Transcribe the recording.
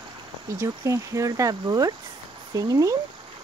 You can hear the birds singing.